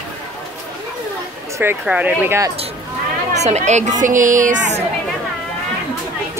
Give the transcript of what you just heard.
It's very crowded. We got some egg thingies.